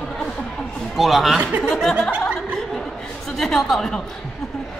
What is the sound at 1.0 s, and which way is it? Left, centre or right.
Speech, centre.